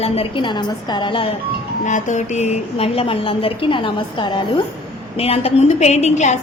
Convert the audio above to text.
అందరికీ నా నమస్కారాలు. నాతోటి మహిళా మనులందరికీ నా నమస్కారాలు. నేను అంతకుముందు పెయింటింగ్ క్లాస్.